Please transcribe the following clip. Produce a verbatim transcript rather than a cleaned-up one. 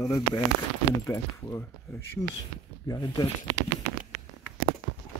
Another bag and a bag for her shoes behind that.